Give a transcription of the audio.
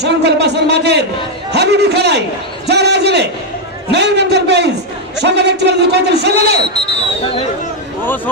শঙ্কর বাসার মাঠের হাডুডু খেলায় যার আয়োজনে নয়ন এন্টারপ্রাইজ সকলে একটি সকলে।